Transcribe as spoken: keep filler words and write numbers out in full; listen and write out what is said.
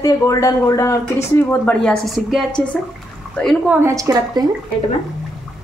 Golden golden और crispy बहुत बढ़िया से सिक गए अच्छे से। तो इनको हम हेंच के रखते हैं प्लेट में।